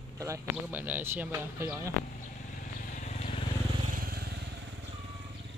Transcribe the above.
Tại đây. Cảm ơn các bạn đã xem và theo dõi nhé.